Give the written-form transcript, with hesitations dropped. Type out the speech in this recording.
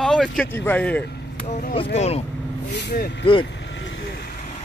Always catch you right here. What's going on? How you been? Good.